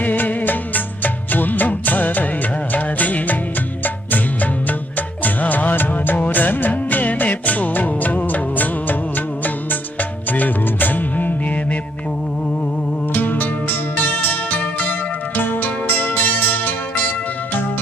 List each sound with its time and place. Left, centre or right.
0.0 s music of bollywood: left
2.7 s music: left
13.1 s music: left